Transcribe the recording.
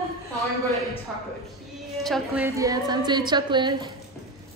Now I'm gonna eat chocolate here. Chocolate, yeah, time to eat chocolate.